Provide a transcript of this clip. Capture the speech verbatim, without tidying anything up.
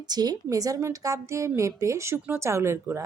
Measurement cup দিয়ে মেপে শুকনো চাউলের গুঁড়া।